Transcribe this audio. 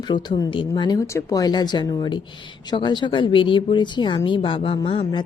প্রথম দিন, মানে হচ্ছে 1 জানুয়ারি। সকাল সকাল বেরিয়ে পড়েছি আমি, বাবা, মা, আমরা।